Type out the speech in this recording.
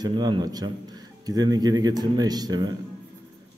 İşlemini anlatacağım. Gideni geri getirme işlemi.